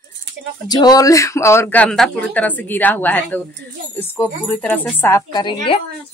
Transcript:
झोल और गंदा पूरी तरह से गिरा हुआ है, तो इसको पूरी तरह से साफ करेंगे।